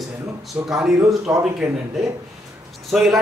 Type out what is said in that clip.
చేశాను. సో కానీ ఈరోజు టాపిక్ ఏంటంటే, సో ఇలా.